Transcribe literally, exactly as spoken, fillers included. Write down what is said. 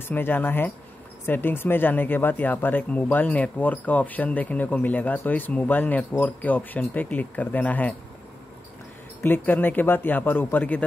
में जाना है। सेटिंग्स में जाने के बाद यहाँ पर एक मोबाइल नेटवर्क का ऑप्शन देखने को मिलेगा, तो इस मोबाइल नेटवर्क के ऑप्शन पे क्लिक कर देना है। क्लिक करने के बाद यहाँ पर ऊपर की तरफ।